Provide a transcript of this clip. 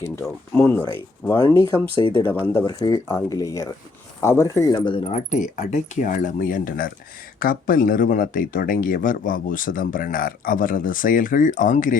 முன்னுரை. வணிகம் செய்திட வந்தவர்கள் ஆங்கிலேயர். அவர்கள் நமது நாட்டை அடக்கி ஆள முயன்றனர். கப்பல் நிறுவனத்தை தொடங்கியவர் வ.உ. சிதம்பரனார். அவரது செயல்கள் ஆங்கிலேய.